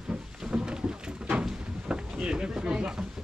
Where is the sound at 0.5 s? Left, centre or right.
Right.